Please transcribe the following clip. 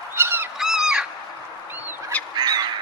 (no speech)